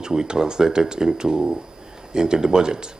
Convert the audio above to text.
We translated into the budget.